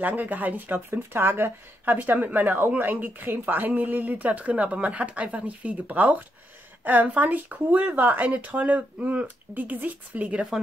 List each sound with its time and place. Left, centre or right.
0.0 s speech: right